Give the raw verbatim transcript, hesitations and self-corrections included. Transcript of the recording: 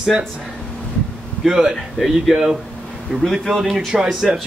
Sense? Good. There you go. You really feel it in your triceps.